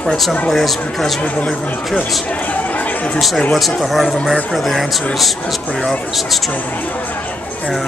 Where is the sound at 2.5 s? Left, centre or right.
Left.